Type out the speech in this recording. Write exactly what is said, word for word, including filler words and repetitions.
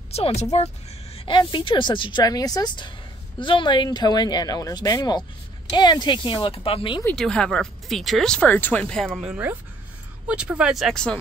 so on and so forth, and features such as driving assist, zone lighting, towing, and owner's manual. And taking a look above me, we do have our features for our twin panel moonroof, which provides excellent